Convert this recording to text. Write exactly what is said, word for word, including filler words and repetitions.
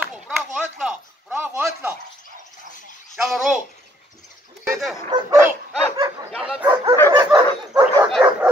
برافو اطلع، برافو اطلع. يلا روح كده، روح. ها يلا.